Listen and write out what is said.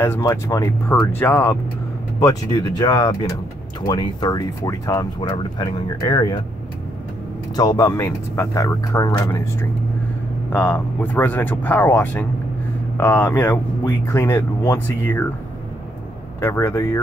As much money per job, but you do the job, you know, 20, 30, 40 times, whatever, depending on your area. It's all about maintenance, about that recurring revenue stream. With residential powerwashing, you know, we clean it once a year, every other year.